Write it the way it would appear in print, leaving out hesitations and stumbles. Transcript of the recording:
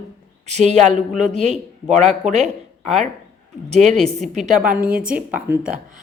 সেই আলুগুলো দিয়েই বড়া করে আর যে রেসিপিটা বানিয়েছি পান্তা।